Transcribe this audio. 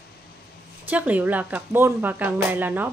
Chất liệu là carbon và cần này là nó.